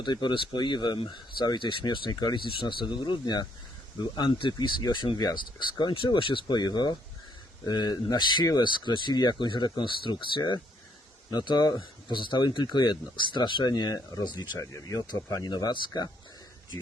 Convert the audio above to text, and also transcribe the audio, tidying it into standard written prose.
Do tej pory spoiwem całej tej śmiesznej koalicji 13 grudnia był antypis i 8 gwiazdek. Skończyło się spoiwo, na siłę sklecili jakąś rekonstrukcję, no to pozostało im tylko jedno – straszenie rozliczeniem. I oto pani Nowacka.